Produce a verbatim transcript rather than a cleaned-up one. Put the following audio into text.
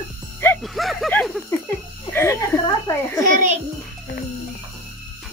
Ini nggak terasa ya? Sering.